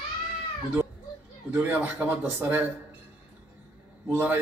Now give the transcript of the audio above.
Guddoomiyaha maxkamadda sare, mudana.